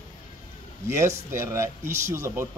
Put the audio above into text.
Yes, there are issues about